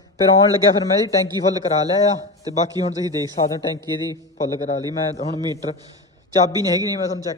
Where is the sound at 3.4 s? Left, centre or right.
Centre.